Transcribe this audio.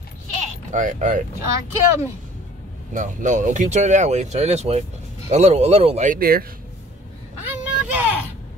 Shit. All right, all right. Trying to kill me. No, no, don't keep turning that way. Turn this way. A little light there. I know that.